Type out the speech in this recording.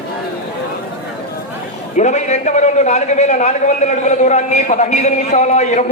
22వ round 4400 అడుగుల దూరాన్ని 15 నిమిషాల 20.